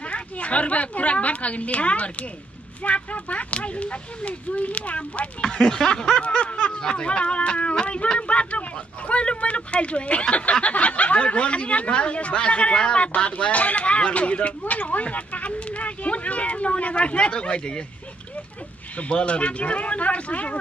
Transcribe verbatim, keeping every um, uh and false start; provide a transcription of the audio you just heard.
छ रुपियाँ खुराक भात खागिन ले घर के। जात्रा भात खाइदिन तिमीले जुइले हाम पनि। यो बाटो कहिले मैले खुवाइछु है। बासु खुवा, भात खुवा, घर त। मैले होइन टानिन। हुने नहुने गर्ने। मात्र खुवाइदियो कि बलहरू। मन गर्छु।